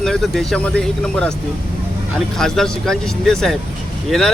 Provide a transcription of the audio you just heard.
नव्हे तर देशामध्ये एक नंबर असतील आणि खासदार श्रीकांतजी शिंदे साहेब येणाऱ्या.